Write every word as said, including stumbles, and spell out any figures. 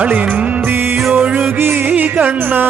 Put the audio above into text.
കാളിന്ദിയൊഴുകി കണ്ണ.